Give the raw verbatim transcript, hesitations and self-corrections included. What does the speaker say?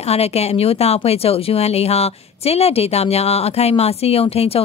အာရကန်အမျိုးသားအဖွဲ့ချုပ် U N L A ဟာ ကျေးလက်ဒေသများအား အခိုင်အမာစည်းရုံးထိန်းချုပ်